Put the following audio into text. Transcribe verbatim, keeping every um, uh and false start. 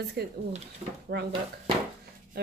Ooh, wrong book.